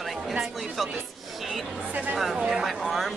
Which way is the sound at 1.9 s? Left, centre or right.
Right.